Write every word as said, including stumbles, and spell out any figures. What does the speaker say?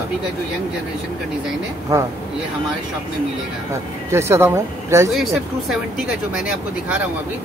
अभी का जो यंग जनरेशन का डिजाइन है, हाँ। ये हमारे शॉप में मिलेगा। हाँ, कैसा दाम है प्राइस? तो ये सब टू सेवेंटी का जो मैंने आपको दिखा रहा हूँ अभी।